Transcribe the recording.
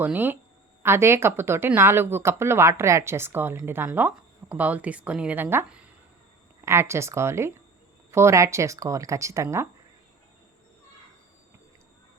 అదే కప్పుతోటి 4 కప్పులు water add చేసుకోవాలండి. దానిలో ఒక బౌల్ తీసుకొని ఈ విధంగా యాడ్ చేసుకోవాలి. 4 యాడ్ చేసుకోవాలి ఖచ్చితంగా.